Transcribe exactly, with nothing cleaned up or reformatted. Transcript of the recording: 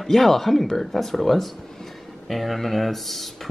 Yeah, a hummingbird, that's what it was. And I'm gonna put